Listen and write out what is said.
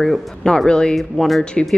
Group, not really one or two people.